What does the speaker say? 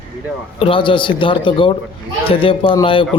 రాజా సిద్ధార్థ గౌడ్, తెదేపా నాయకులు.